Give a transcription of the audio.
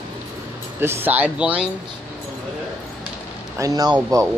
The side blind? I know, but.